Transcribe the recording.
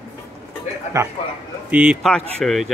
嗱，departure 就。